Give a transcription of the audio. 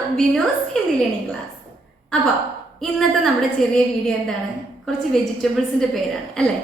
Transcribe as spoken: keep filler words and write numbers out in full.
Binu's Hindi learning class. അപ്പോൾ ഇന്നത്തെ നമ്മുടെ ചെറിയ വീഡിയോ എന്താണ്? കുറച്ച് വെജിറ്റബിൾസിന്റെ പേരാണ്, അല്ലേ?